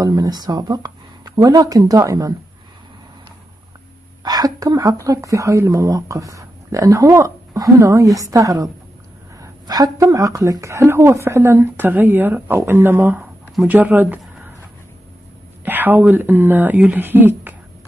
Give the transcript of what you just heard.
من السابق، ولكن دائما حكم عقلك في هاي المواقف، لأن هو هنا يستعرض. فحكم عقلك، هل هو فعلا تغير أو إنما مجرد يحاول أنه يلهيك.